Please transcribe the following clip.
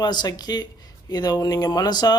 சக்கி இதை நீங்கள் மனசார.